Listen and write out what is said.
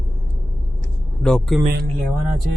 Document લેવાના છે.